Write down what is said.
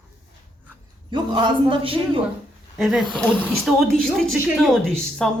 Yok, ağzında bir şey yok. Evet, o işte o dişti Yok, bir şey yok. çıktı o diş. Salla.